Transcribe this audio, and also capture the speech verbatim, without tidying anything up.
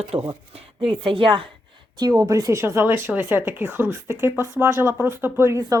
Того. Дивіться, я ті обриси, що залишилися, я такі хрустики посмажила, просто порізала.